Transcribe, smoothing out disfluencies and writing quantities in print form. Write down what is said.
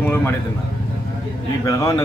ಮಾಡಿದ್ದೀನಿ ನಾನು. ಈ ಬೆಳಗಾವಿ.